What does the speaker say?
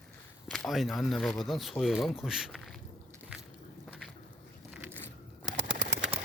Aynı anne babadan soy olan kuş.